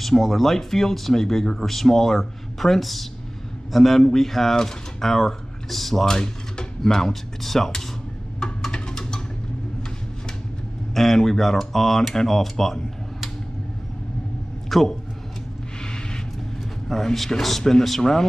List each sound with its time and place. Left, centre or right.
0.0 s speech: centre
8.4 s music: centre
11.0 s speech: centre
14.7 s a man's voice: centre
15.8 s a sound: centre
17.0 s speech: centre